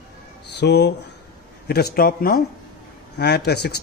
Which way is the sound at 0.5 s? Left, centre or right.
Left.